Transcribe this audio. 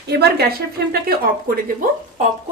এবার গ্যাসের ফ্লেমটাকে অফ করে দেব। অফ।